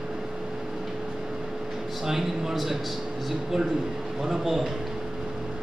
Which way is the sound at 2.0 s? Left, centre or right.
Centre.